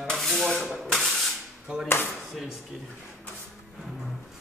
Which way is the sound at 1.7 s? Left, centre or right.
Centre.